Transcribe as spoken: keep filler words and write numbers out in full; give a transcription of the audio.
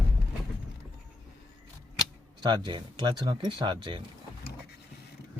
Start చేయండి. Clutch నొక్కి start చేయండి.